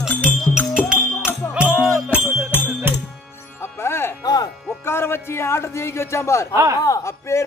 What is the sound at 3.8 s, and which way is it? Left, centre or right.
Music, left.